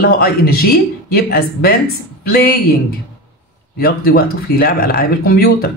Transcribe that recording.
لها ing، يبقى spends playing، يقضي وقته في لعب ألعاب الكمبيوتر.